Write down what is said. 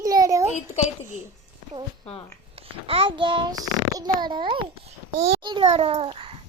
ಇಲ್ಲೋಡು. ಇತ್ ಕೈ ತೆಗಿ. ಹಾ. ಹಾಗೆ ಇಲ್ಲೋಡು, ಇಲ್ಲೋಡು.